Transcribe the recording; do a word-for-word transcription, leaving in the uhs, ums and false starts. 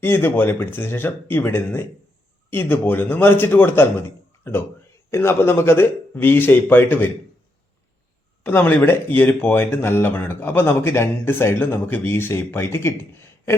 ഇതുപോലെ പിടിച്ചതിന് ശേഷം ഇവിടെ നിന്ന് ഇതുപോലെ ഒന്ന് മറിച്ചിട്ട് കൊടുത്താൽ മതി കേട്ടോ. എന്നാൽ അപ്പോൾ നമുക്കത് വി ഷേപ്പായിട്ട് വരും. അപ്പോൾ നമ്മളിവിടെ ഈ ഒരു പോയിന്റ് നല്ലവണ്ണം എടുക്കും. അപ്പോൾ നമുക്ക് രണ്ട് സൈഡിലും നമുക്ക് വി ഷേപ്പായിട്ട് കിട്ടി.